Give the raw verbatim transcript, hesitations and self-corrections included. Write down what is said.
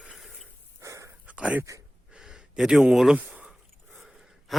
Garip. Ne diyorsun oğlum?